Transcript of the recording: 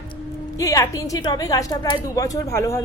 এই 8 ইঞ্চি টবে গাছটা প্রায় 2 বছর ভালোভাবে।